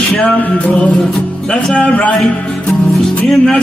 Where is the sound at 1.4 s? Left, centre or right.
Centre.